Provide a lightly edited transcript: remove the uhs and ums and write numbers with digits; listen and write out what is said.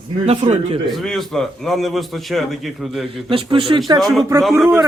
На фронті. Звісно, нам не вистачає таких людей, як Віктор Значить, пишіть Федорович. так, щоб Нам не прокурора.